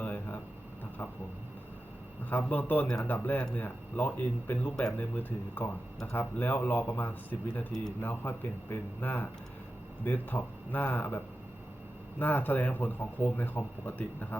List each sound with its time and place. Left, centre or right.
0.0 s a sound: left
2.5 s speech: left
12.2 s speech: left